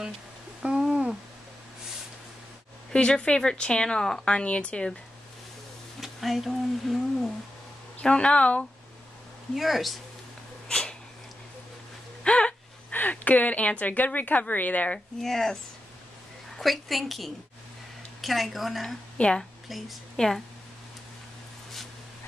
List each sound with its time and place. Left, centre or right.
0.6 s a sound: centre
2.9 s speech: centre
5.9 s speech: centre
8.0 s speech: left
9.6 s a woman's voice: centre
10.7 s a sound: centre
12.2 s gasp: centre
12.9 s speech: left
15.2 s a woman's voice: centre
19.1 s a woman's voice: left
19.7 s a woman's voice: centre